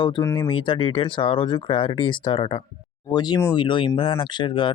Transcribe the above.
అవుతుంది మిగతా డీటెయిల్స్ ఆ రోజు క్లారిటీ ఇస్తారట. ఓజీ మూవీలో ఇమ్రాన్ అఖ్తర్ గారు.